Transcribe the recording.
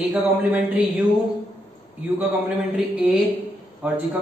ए का complementary you, you का complementary ए और जी का।